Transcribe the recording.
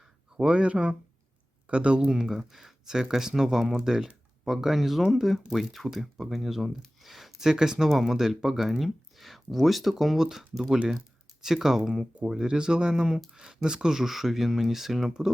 Huayra Кадалунга. Це якась нова модель Пагані Зонди. Ой, тьфу ти, Пагані Зонди. Це якась нова модель Пагані. В ось такому от доволі цікавому кольорі зеленому. Не скажу, що він мені сильно подобається.